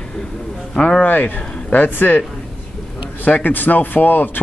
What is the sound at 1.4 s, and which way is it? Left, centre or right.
Speech, left.